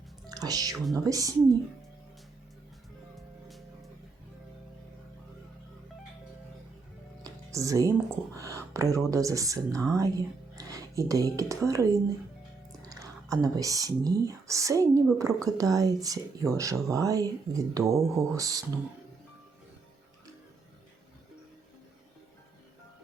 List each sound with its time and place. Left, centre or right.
0.3 s speech: centre
7.3 s speech: centre